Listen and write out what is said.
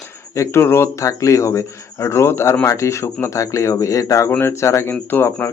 একটু রোদ থাকলেই হবে, রোদ আর মাটি শুকনো থাকলেই হবে। এই ড্রাগনের চারা কিন্তু আপনার।